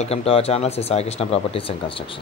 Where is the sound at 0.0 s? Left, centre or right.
Left.